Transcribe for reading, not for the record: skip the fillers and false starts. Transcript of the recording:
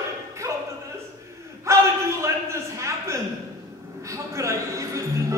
Come to this? How did you let this happen? How could I even deny?